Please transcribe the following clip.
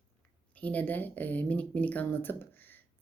Yine de minik minik anlatıp.